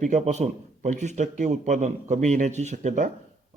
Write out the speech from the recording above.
पिकापासून 25% उत्पादन कमी येण्याची शक्यता.